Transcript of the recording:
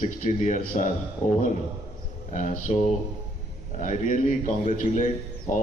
16 years are over. So I really congratulate all.